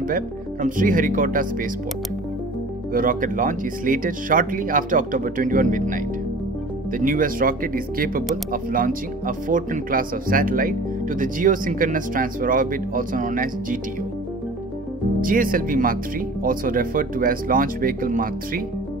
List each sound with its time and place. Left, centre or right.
0.0 s speech: right
2.9 s speech: right
15.1 s speech: right